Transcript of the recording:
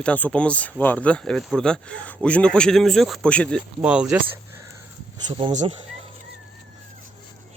Bir tane sopamız vardı. Evet, burada. Ucunda poşetimiz yok. Poşeti bağlayacağız sopamızın.